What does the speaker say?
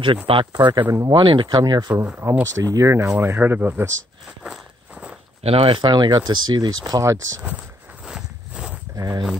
Back Park. I've been wanting to come here for almost a year now when I heard about this. And now I finally got to see these pods. And